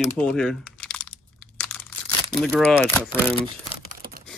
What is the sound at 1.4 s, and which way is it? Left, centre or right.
Crumpling, centre.